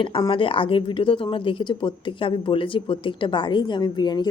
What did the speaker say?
আমাদের আগের ভিডিওতে তোমরা দেখেছো, প্রত্যেককে আমি বলেছি প্রত্যেকটা বাড়ি যে আমি বিরিয়ানি।